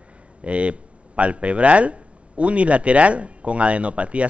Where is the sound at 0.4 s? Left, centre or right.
Right.